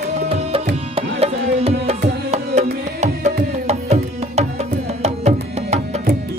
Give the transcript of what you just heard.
नजर नजर में।